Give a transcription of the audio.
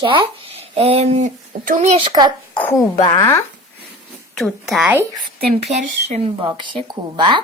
Tu mieszka Kuba. Tutaj, w tym pierwszym boksie Kuba.